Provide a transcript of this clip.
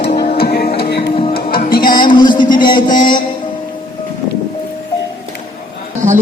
ठीक आहे, मूळ स्थितीत यायचंय. खाली.